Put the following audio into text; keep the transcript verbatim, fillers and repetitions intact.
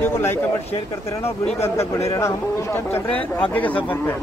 को like comment share करते रहना और वीडियो के अंत तक बने रहना। हम इस टाइम चल रहे हैं आगे के सफर पे।